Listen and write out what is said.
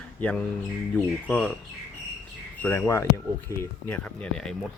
ยังอยู่ก็ แสดงว่ายังโอเคเนี่ยครับเนี่ยไอ้มด